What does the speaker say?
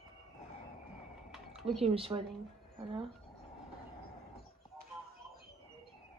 Look at him sweating right now.